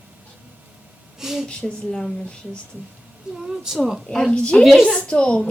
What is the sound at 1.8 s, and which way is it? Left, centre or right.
Speech, centre.